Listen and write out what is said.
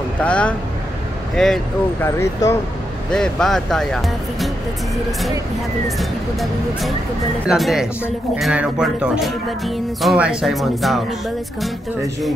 Montada en un carrito de batalla. Tailandés en aeropuertos. ¿Cómo vais ahí montados? Sois un